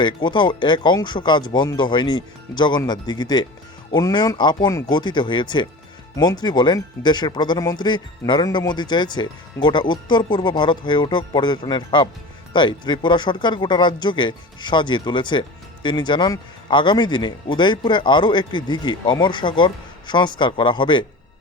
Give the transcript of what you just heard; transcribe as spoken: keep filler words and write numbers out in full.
কোথাও এক অংশ কাজ বন্ধ হয়নি জগন্নাথ দিঘিতে। উন্নয়ন আপন গতিতে হয়েছে। মন্ত্রী বলেন, দেশের প্রধানমন্ত্রী নরেন্দ্র মোদী চাইছে গোটা উত্তর পূর্ব ভারত হয়ে উঠুক পর্যটনের হাব। তাই ত্রিপুরা সরকার গোটা রাজ্যকে সাজিয়ে তুলেছে। তিনি জানান, আগামী দিনে উদয়পুরে আরও একটি দিঘি অমরসাগর সংস্কার করা হবে।